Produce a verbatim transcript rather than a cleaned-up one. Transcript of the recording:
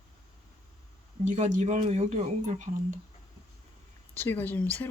네가 네 발로 여길 오길 바란다. 저희가 지금 새로.